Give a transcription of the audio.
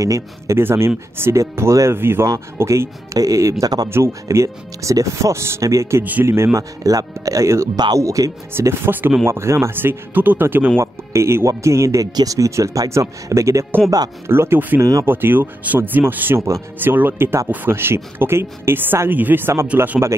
Mennen, ebyen zanmi m, se de prèv vivan, ok, m ta kapab di w, ebyen, se de fòs, ebyen, ke Dye li menm l ap ba ou, ok, se de fòs ke menm w ap ranmase, toutotan ke menm w ap genyen de gè espirityèl. Pa egzanp, ebyen, gen de konba, lò ke ou fin ranpòte yo, se yon dimansyon pran, se yon lòt etap ou franchi, ok, e sa rive, sa m ap di w la, se yon bagay.